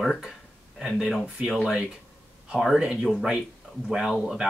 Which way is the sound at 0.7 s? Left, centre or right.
Centre.